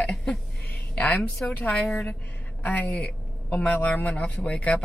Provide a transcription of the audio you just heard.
Yeah, I'm so tired. When my alarm went off to wake up,